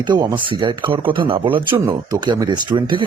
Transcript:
আমার সিগারেট খাওয়ার কথা না বলার জন্য তোকে আমি রেস্টুরেন্ট থেকে।